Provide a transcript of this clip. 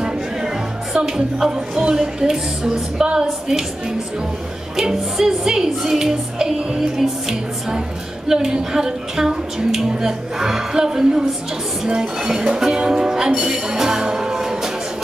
Something of a fool at this, so as far as these things go, it's as easy as ABC. It's like learning how to count, you know that loving you is just like breathing in and breathing out.